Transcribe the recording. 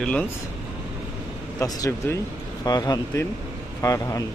Launch Tasrif 2, Farhan 3, Farhan.